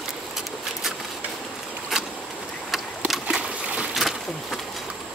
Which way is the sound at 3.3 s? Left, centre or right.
Right.